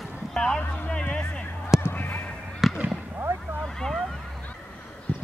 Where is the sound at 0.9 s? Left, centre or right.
Centre.